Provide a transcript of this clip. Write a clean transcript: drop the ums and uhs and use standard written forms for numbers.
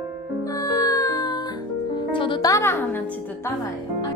아, 저도 따라하면 지도 따라해요.